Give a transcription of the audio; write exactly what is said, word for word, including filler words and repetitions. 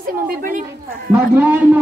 Maglain mo.